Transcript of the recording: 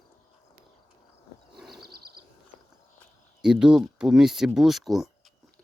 Іду по місці бузку.